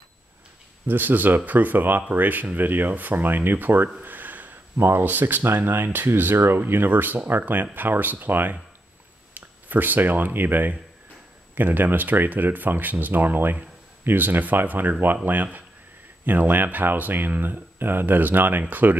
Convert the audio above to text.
This is a proof of operation video for my Newport Model 69920 Universal Arc Lamp Power Supply for sale on eBay. Going to demonstrate that it functions normally using a 500 watt lamp in a lamp housing that is not included.